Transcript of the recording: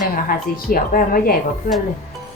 หนึ่งอะค่ะ สีเขียวก็ยังว่าใหญ่กว่าเพื่อนเลย